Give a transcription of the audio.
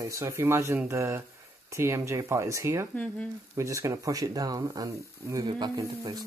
So if you imagine the TMJ part is here, we're just going to push it down and move it back into place.